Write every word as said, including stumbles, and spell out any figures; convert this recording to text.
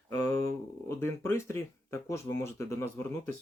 Один пристрій, також ви можете до нас звернутися.